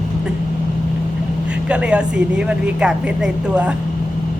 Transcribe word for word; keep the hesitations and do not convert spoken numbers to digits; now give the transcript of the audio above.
ก็เลยเอาสีนี้มันมีกากเพชรในตัว